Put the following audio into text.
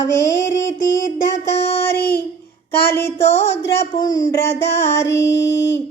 Kaveri తీర్థకారి కలితోద్ర పుండ్రధారి.